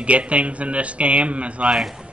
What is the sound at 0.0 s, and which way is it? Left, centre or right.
Speech, right.